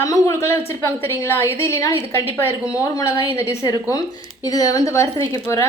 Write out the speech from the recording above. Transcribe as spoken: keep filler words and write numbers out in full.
கம்மங்கூழுக்கெல்லாம் வச்சுருப்பாங்க தெரியுங்களா? இது இல்லைனாலும் இது கண்டிப்பாக இருக்கும். மோர் மிளகாயும் இந்த டிஷ் இருக்கும். இதை வந்து வறுத்து வைக்க போகிறேன்.